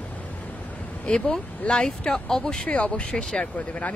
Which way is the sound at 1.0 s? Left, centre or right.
Centre.